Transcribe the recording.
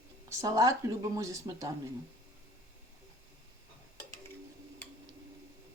Салат любимо зі сметаною.